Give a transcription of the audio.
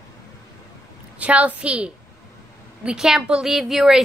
Chelsea, we can't believe you were a